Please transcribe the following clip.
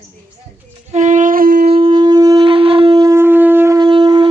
(no speech)